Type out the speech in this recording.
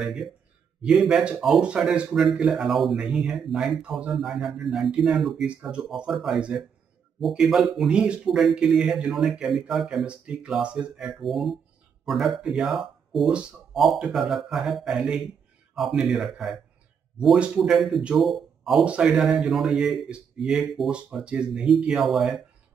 करेंगे। ये batch outsider student के लिए अलाउड नहीं है। 9,999 रुपीज का जो ऑफर प्राइस है वो केवल उन्हीं स्टूडेंट के लिए है जिन्होंने Chemica chemistry classes at home product या कोर्स ऑप्ट कर रखा है, पहले ही आपने ले रखा है। वो स्टूडेंट जो आउटसाइडर हैं, जिन्होंने ये कोर्स परचेज नहीं किया हुआ है,